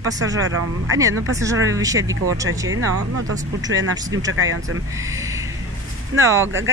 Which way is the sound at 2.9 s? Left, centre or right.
Right.